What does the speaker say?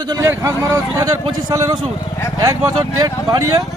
ঘাস মারা ওষুধ 2025 সালের ওষুধ এক বছর ডেট বাড়িয়ে।